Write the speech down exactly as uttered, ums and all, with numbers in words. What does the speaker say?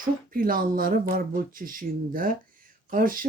Çok planları var bu kişinin de. Karşı.